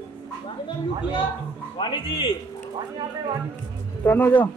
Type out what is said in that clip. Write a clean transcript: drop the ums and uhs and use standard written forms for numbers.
वानी जी, वानी आते वानी। टर्न हो जाओ।